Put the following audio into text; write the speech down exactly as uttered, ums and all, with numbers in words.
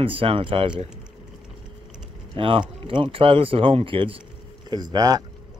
Sanitizer. Now, don't try this at home, kids, 'cause that